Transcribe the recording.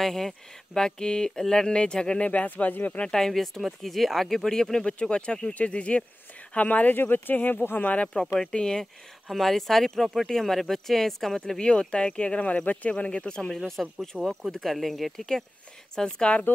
हैं। बाकी लड़ने झगड़ने बहसबाजी में अपना टाइम वेस्ट मत कीजिए, आगे बढ़िए, अपने बच्चों को अच्छा फ्यूचर दीजिए। हमारे जो बच्चे हैं वो हमारा प्रॉपर्टी है, हमारी सारी प्रॉपर्टी हमारे बच्चे हैं। इसका मतलब ये होता है कि अगर हमारे बच्चे बन गए तो समझ लो सब कुछ हुआ, खुद कर लेंगे, ठीक है। संस्कार दो।